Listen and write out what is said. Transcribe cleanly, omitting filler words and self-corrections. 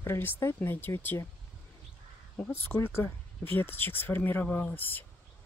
Пролистать найдете. Вот сколько веточек сформировалось.